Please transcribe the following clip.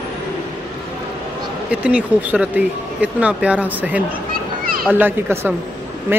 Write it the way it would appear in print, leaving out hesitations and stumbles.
इतनी खूबसूरती, इतना प्यारा सहन, अल्लाह की कसम। मैं।